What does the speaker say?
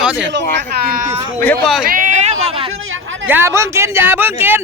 เอาสิ ลงนะคะ ไม่บอก อย่าเพิ่งกิน อย่าเพิ่งกิน